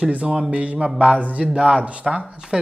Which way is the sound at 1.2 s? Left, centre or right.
Right.